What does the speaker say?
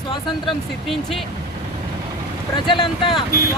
స్వాతంత్రం సిద్ధించి ప్రజలంతా.